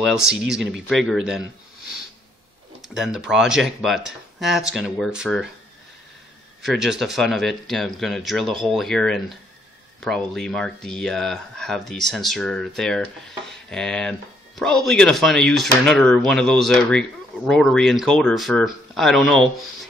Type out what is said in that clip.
LCD is going to be bigger than the project, but that's going to work for just the fun of it. I'm going to drill a hole here and probably mark the have the sensor there, and probably going to find a use for another one of those rotary encoder for, I don't know.